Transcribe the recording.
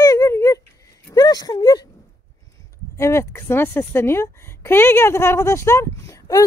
Yürü yürü. Yürü aşkım yürü. Evet, kızına sesleniyor. Köye geldik arkadaşlar.